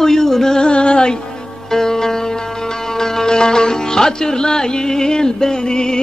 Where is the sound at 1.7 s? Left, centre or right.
Centre.